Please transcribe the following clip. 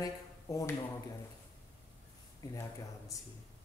Or non-organic in our gardens here.